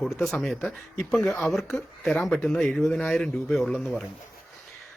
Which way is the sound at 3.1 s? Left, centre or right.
Centre.